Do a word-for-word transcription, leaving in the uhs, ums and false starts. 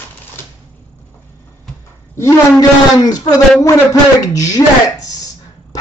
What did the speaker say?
Young Guns for the Winnipeg Jets,